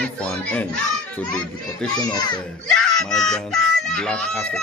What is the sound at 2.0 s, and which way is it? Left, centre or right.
Speech, centre.